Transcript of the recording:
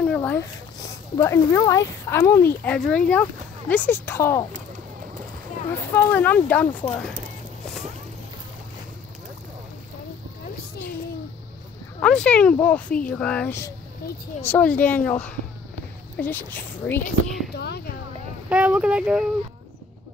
In real life, but in real life, I'm on the edge right now. This is tall. If I fall in, I'm done for. I'm standing both feet, you guys. Me too. So is Daniel. This is freaky. There's a little dog out there. Yeah, look at that dog.